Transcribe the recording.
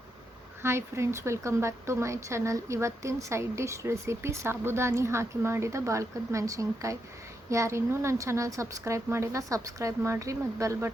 Hi friends, welcome back to my channel. ಇವತ್ತಿನ side dish recipe ಸಾಬುದಾನಿ ಹಾಕಿ ಮಾಡಿದ ಬಾಳ್ಕದ ಮೆಣಸಿನ್ಕಾಯಿ. ಯಾರಿನ್ನೂ ನನ್ನ ಚಾನಲ್ ಸಬ್ಸ್ಕ್ರೈಬ್ ಮಾಡಿಲ್ಲ, ಸಬ್ಸ್ಕ್ರೈಬ್ ಮಾಡಿರಿ ಮತ್ತು ಬೆಲ್.